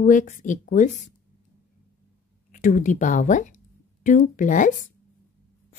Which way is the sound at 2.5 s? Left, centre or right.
Left.